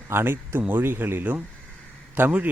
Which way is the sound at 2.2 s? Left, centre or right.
Right.